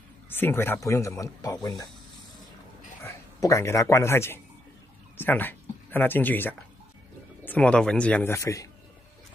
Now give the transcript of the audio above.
幸亏它不用怎么保温的，不敢给它关得太紧，这样来让它进去一下。这么多蚊子一样的在飞。